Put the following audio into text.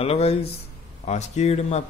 Hello guys, आज की video में।